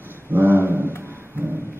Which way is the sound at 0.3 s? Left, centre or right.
Right.